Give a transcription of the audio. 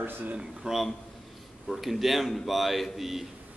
And Crum were condemned by the